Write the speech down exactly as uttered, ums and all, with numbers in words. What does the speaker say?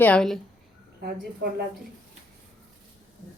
આવેલી. લાવજે ફોન, લાવજે.